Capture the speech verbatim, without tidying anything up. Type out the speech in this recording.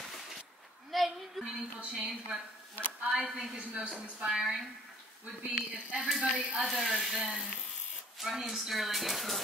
Nee, niet doen. Meaningful change, what, what I think is most inspiring would be if everybody other than Raheem Sterling and